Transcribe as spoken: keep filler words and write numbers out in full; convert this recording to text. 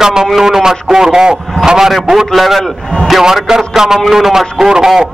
का ममनून मशकूर हूँ, हमारे बूथ लेवल के वर्कर्स का ममनून मशकूर हूँ।